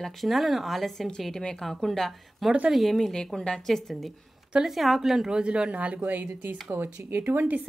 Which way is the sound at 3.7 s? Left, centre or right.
Centre.